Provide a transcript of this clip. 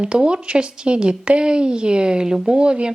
Творчості, дітей, любові.